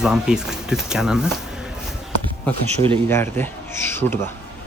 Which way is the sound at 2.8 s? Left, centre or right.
Right.